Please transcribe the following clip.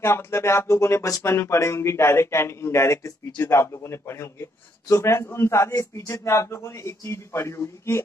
क्या मतलब है, आप लोगों ने बचपन में पढ़े होंगे, direct and indirect speeches आप लोगों ने पढ़े होंगे। सो फ्रेंड्स, उन सारे स्पीचेस में आप लोगों ने एक चीज भी पढ़ी होगी कि